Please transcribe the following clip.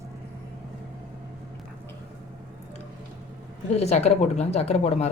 இப்போ இதில் சர்க்கரை போட்டுக்கலாம். சர்க்கரை போட.